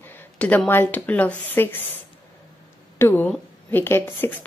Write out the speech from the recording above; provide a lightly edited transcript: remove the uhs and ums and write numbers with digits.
to the multiple of 6, 2, we get 6.